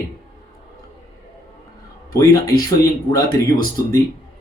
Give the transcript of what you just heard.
పోయిన ఐశ్వర్యం కూడా తిరిగి వస్తుంది.